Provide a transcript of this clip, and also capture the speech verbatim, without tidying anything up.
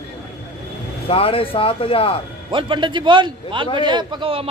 साढ़े सात हजार। बोल पंडित जी बोल, माल बढ़िया है, पका हुआ।